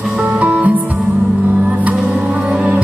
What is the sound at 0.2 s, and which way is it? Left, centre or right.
Music, right.